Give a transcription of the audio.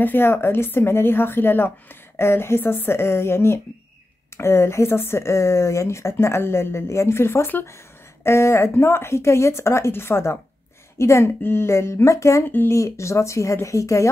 فيها، اللي استمعنا لها خلال الحصص، يعني الحصص، يعني في أثناء، يعني في الفصل. عندنا حكاية رائد الفضاء. إذا المكان اللي جرت فيه هذه الحكاية.